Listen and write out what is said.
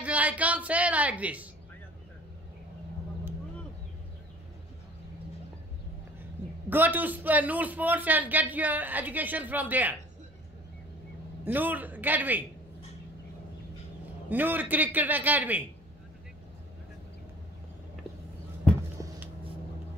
I can't say like this. Go to Noor Sports and get your education from there. Noor Academy. Noor Cricket Academy.